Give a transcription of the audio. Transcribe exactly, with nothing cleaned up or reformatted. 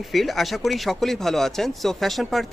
Field. আশা করি সকলেই ভালো আছেন। So fashion park.